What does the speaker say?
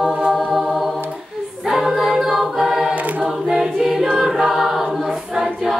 Зелено вено в неділю рано садять.